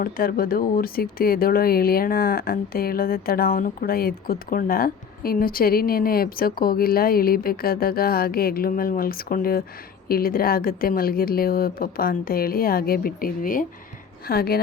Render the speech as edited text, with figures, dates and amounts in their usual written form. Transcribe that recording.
ನೋಡ್ತಾ ಇರ್ಬೋದು, ಊರು ಸಿಕ್ತು ಎದೊಳೋ ಇಳಿಯೋಣ ಅಂತ ಹೇಳೋದೇ ತಡ, ಅವನು ಕೂಡ ಎದ್ದು ಕೂತ್ಕೊಂಡ. ಇನ್ನು ಚರಿನೇನು ಎಬ್ಸೋಕೆ ಹೋಗಿಲ್ಲ. ಇಳಿಬೇಕಾದಾಗ ಹಾಗೆ ಹೆಗ್ಲು ಮೇಲೆ ಮಲಗಿಸ್ಕೊಂಡು ಇಳಿದ್ರೆ ಆಗುತ್ತೆ, ಮಲಗಿರ್ಲಿ ಪಾಪ ಅಂತ ಹೇಳಿ ಹಾಗೆ ಬಿಟ್ಟಿದ್ವಿ. ಹಾಗೆ.